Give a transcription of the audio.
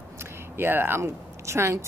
Yeah, I'm trying